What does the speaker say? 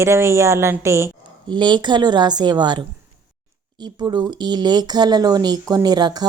చేరవేయాలంటే లేఖలు రాసేవారు. ఇప్పుడు ఈ లేఖలలోని కొన్ని రకాల.